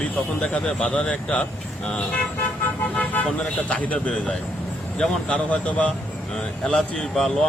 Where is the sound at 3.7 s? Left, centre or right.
Left.